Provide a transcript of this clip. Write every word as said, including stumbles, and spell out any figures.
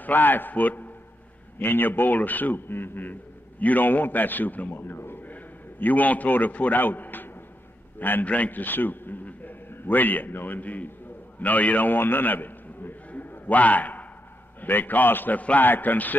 Fly foot in your bowl of soup. Mm-hmm. You don't want that soup no more. No. You won't throw the foot out and drink the soup, Mm-hmm. will you? No, indeed. No, you don't want none of it. Mm-hmm. Why? Because the fly consists